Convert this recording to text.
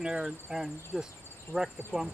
There and just wreck the plum.